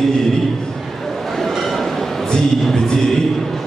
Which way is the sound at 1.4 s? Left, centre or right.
Centre.